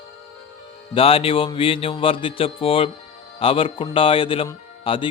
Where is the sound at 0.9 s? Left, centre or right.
Left.